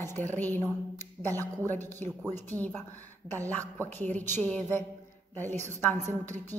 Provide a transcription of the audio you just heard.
Dal terreno, dalla cura di chi lo coltiva, dall'acqua che riceve, dalle sostanze nutritive.